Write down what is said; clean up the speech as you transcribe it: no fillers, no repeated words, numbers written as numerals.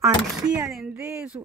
And here in this